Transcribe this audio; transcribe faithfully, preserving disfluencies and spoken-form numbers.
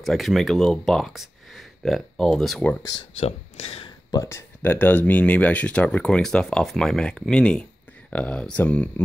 I could make a little box that all this works. So, but that does mean maybe I should start recording stuff off my Mac Mini. Uh, some.